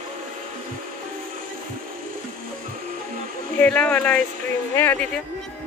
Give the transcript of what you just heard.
ठेला वाला आइसक्रीम है आदित्य।